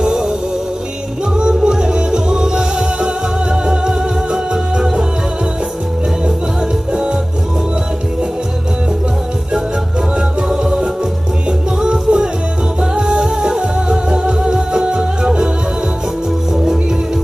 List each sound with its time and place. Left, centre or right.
0.0 s music: centre
1.4 s music: centre
10.5 s music: centre